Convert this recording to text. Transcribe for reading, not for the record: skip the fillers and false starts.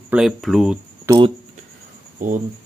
Play Bluetooth.